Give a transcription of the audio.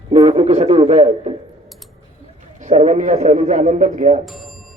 निवडणुकीसाठी उभ्या आहेत. सर्वांनी या सहलीचा आनंदच घ्या.